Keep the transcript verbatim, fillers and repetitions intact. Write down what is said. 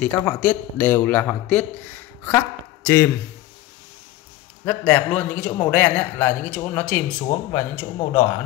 Thì các họa tiết đều là họa tiết khắc chìm, rất đẹp luôn. Những cái chỗ màu đen ấy là những cái chỗ nó chìm xuống và những chỗ màu đỏ.